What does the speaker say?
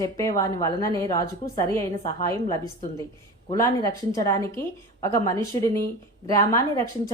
చెప్పేవాని వలననే రాజుకు సరి అయిన సహాయం లభిస్తుంది. కులాన్ని రక్షించడానికి ఒక మనుష్యుడిని, గ్రామాన్ని రక్షించ.